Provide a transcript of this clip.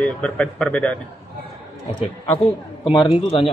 Perbedaannya. Oke, aku kemarin tuh tanya.